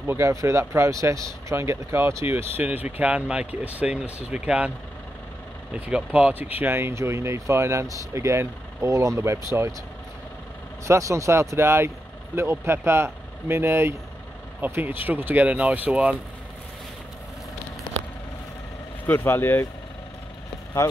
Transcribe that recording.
We'll go through that process, try and get the car to you as soon as we can, make it as seamless as we can. If you've got part exchange or you need finance, again, all on the website. So that's on sale today. Little Pepper Mini. I think you'd struggle to get a nicer one. Good value.